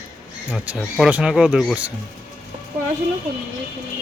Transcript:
আচ্ছা, পড়াশোনা কত দূর করছেন? পড়াশোনা করি।